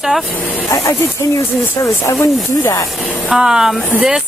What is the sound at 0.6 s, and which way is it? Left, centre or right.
Speech, left.